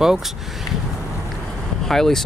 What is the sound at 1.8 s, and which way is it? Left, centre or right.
Speech, centre.